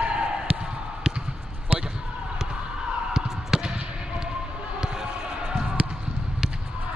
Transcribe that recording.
Oikein.